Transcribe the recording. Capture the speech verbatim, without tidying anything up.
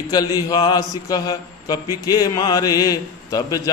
कलिहासि कह कपि के मारे, तब।